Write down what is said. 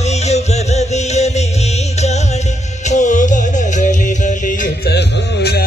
ನದಿಯಲ್ಲಿ ಈಜಾಡಿ, ಓ ವನದಲ್ಲಿ ನಲಿಯುತ್ತ.